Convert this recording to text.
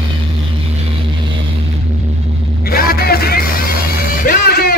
यहाँ से।